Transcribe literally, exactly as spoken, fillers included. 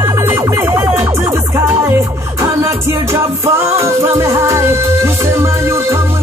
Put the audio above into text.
I lift me head to the sky and a teardrop fall from my eye. Me say, man, you come.